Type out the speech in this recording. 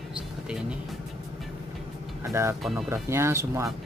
Seperti ini. Ada kronografnya, semua.